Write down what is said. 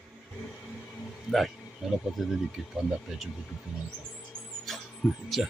Dai, me lo potete dire che può andare peggio di Pippo Montanti. Ciao.